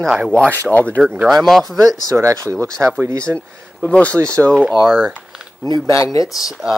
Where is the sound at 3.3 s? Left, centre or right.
Centre.